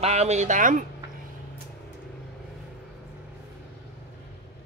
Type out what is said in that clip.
38.